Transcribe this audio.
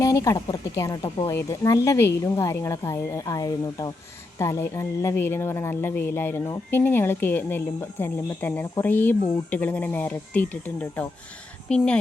ഞാൻ കടപ്പുറത്തേക്കാണ് കേട്ടോ പോയത്. നല്ല വെയിലും കാര്യങ്ങളൊക്കെ ആയിരുന്നു കേട്ടോ. നല്ല വെയിലെന്ന് പറഞ്ഞാൽ നല്ല വെയിലായിരുന്നു. പിന്നെ ഞങ്ങൾ ചെല്ലുമ്പോൾ തന്നെ കുറേ ബോട്ടുകൾ ഇങ്ങനെ നിരത്തിയിട്ടിട്ടുണ്ട് കേട്ടോ. പിന്നെ.